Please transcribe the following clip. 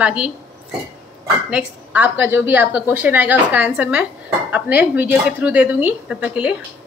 बाकी नेक्स्ट आपका जो भी आपका क्वेश्चन आएगा उसका आंसर मैं अपने वीडियो के थ्रू दे दूंगी। तब तक के लिए।